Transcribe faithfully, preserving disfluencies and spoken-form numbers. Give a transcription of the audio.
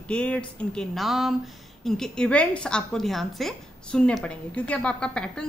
Dates, इनके नाम, इनके इवेंट्स आपको ध्यान से सुनने पड़ेंगे, क्योंकि अब आपका पैटर्न।